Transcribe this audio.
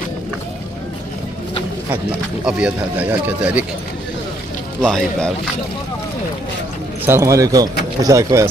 عندنا الأبيض هذايا كذلك، الله يبارك. السلام عليكم، واش راك خويا؟